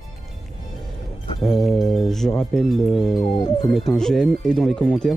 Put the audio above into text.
Je rappelle, il faut mettre un j'aime et dans les commentaires,